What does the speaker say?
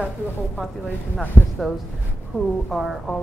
Out to the whole population, not just those who are